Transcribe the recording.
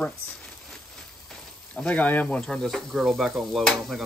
I think I am going to turn this griddle back on low. I don't think